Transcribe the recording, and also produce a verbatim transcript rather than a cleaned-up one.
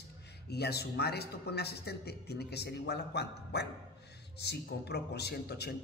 Y al sumar esto, pues mi asistente, tiene que ser igual a cuánto. Bueno, si compró con ciento ochenta.